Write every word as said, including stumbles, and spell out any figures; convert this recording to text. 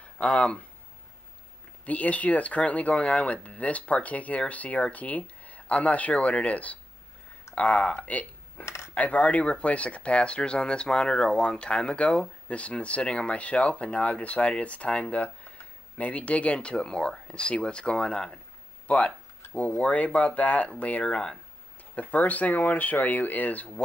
Um, the issue that's currently going on with this particular C R T, I'm not sure what it is. Uh, it, I've already replaced the capacitors on this monitor a long time ago. This has been sitting on my shelf, and now I've decided it's time to maybe dig into it more and see what's going on. But we'll worry about that later on. The first thing I want to show you is what